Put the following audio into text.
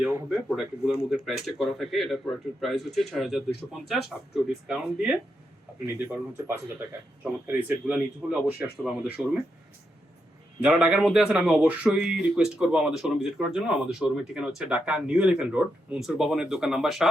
দেওয়া হবে। প্রোডাক্টগুলোর মধ্যে প্রাইস চেক করা থাকে। এটা প্রোডাক্টের প্রাইস হচ্ছে 6250, up to discount দিয়ে আপনি নিতে পারবেন হচ্ছে 5000 টাকায়। চমৎকার এই সেটগুলো নিতে হলে অবশ্যই আসতে হবে আমাদের শোরুমে। যারা ঢাকার মধ্যে আছেন, আমি অবশ্যই রিকোয়েস্ট করবো আমাদের শোরুম ভিজিট করার জন্য। আমাদের শোরুমের ঠিকানা হচ্ছে Dhaka new elephant road, Mansur ভবনের দোকান নাম্বার 7।